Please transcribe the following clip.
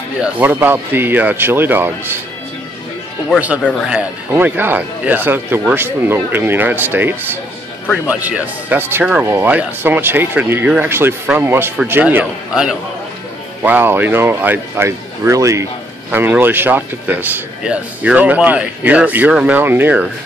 Yes. What about the chili dogs? The worst I've ever had. Oh my God. Yeah. Is that the worst in the United States? Pretty much, yes. That's terrible. I so much hatred. You're actually from West Virginia. I know. I know. Wow, you know, I'm really shocked at this. Yes. So am I. You're a mountaineer.